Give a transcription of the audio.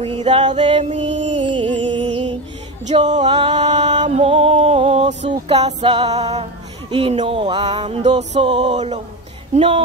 Cuida de mí, yo amo su casa y no ando solo, no.